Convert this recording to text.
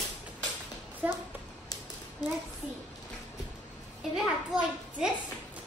So let's see. If you have like this.